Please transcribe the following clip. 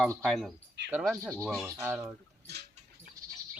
Final. કરવાનું છે ને? હોવે. હારું.